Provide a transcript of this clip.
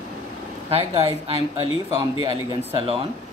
Hi guys, I'm Ali from the Elegant Salon.